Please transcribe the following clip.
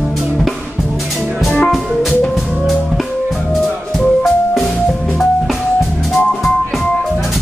(no speech)